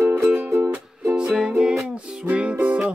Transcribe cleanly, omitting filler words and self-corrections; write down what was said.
Singing sweet songs.